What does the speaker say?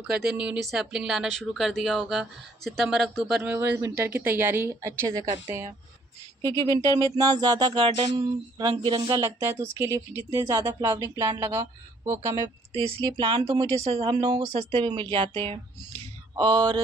कर दिया, new new sapling लाना शुरू कर दिया होगा। सितंबर अक्टूबर में वो विंटर की तैयारी अच्छे से करते हैं, क्योंकि विंटर में इतना ज़्यादा गार्डन रंग बिरंगा लगता है, तो उसके लिए जितने ज़्यादा फ्लावरिंग प्लांट लगा वो कम है। तो इसलिए प्लांट तो मुझे हम लोगों को सस्ते में मिल जाते हैं। और।